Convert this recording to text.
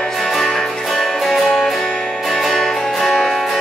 (no speech)